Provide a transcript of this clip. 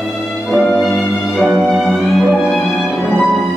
(no speech)